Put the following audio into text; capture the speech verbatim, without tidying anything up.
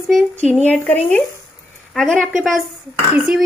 इसमें चीनी ऐड करेंगे। अगर आपके पास पिसी हुई।